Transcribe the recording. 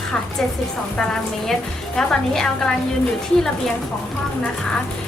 ค่ะ 72 ตารางเมตร แล้วตอนนี้แอลกำลังยืนอยู่ที่ระเบียงของห้องนะคะ